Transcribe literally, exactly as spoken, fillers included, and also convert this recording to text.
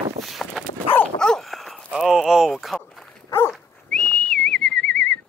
Oh, oh, come.